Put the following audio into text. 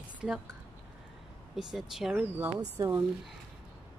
Look, it's a cherry blossom.